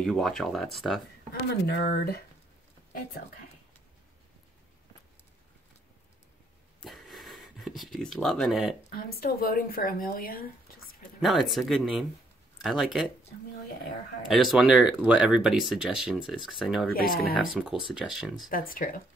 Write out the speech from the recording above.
You watch all that stuff. I'm a nerd. It's okay. She's loving it. I'm still voting for Amelia. Just for the No, it's a good name. I like it. Amelia Earhart. I just wonder what everybody's suggestions is, because I know everybody's going to have some cool suggestions. That's true.